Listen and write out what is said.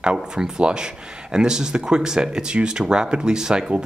Out from flush. And this is the quickset. It's used to rapidly cycle